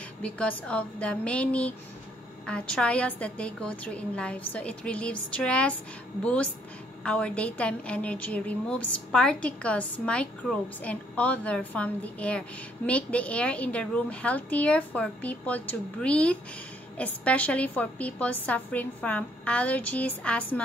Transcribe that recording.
because of the many trials that they go through in life. So it relieves stress, boosts our daytime energy, removes particles, microbes, and odor from the air, make the air in the room healthier for people to breathe, especially for people suffering from allergies, asthma.